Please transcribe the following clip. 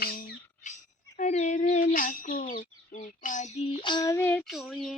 અરે રે લાખો ઉપાધિ આવે તો.